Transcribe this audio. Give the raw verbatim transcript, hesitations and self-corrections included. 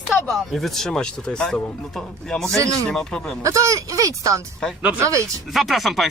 Z tobą. I wytrzymać tutaj z Tak? tobą. No to ja mogę iść, nie ma problemu. No to wyjdź stąd. Tak? Dobrze. No wyjdź. Zapraszam państwa.